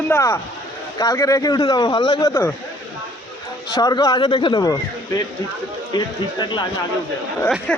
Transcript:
না, কালকে রেখে উঠে যাবো, ভালো লাগবে তো? স্বর্গ আগে দেখে নেবো। পেট ঠিক থাকলে আমি আগে উঠে যাবো।